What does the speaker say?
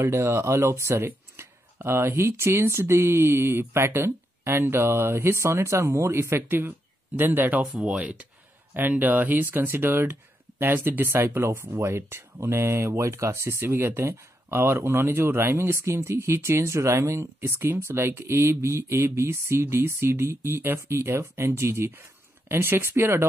Earl of Surrey. He changed the pattern and his sonnets are more effective than that of Wyatt, and he is considered as the disciple of Wyatt. उन्हें Wyatt का शिष्य भी कहते हैं। और उन्होंने जो rhyming scheme थी, he changed rhyming schemes like A B A B C D C D E F E F and G G. And Shakespeare.